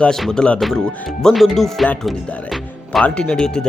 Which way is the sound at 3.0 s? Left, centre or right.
Left.